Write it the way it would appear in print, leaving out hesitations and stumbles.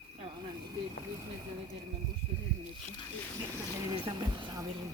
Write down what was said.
Ya anam büyük mezde ederim ben boş ver. Versen ben sana veririm.